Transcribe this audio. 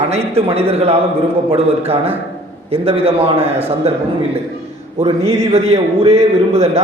அனைத்து மனிதர்களாலும் விரும்பப்படுவதற்கான எந்த விதமான சந்தர்ப்பமும் இல்லை. ஒரு நீதிபதியை ஊரே விரும்புதண்டா.